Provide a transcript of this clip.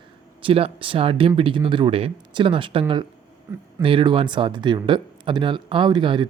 ചില ഷാഢ്യം പിടിക്കുന്നതിലൂടെ ചില നഷ്ടങ്ങൾ നേരിടുവാൻ സാധ്യതയുണ്ട്. അതിനാൽ ആ ഒരു കാര്യത്തിൽ.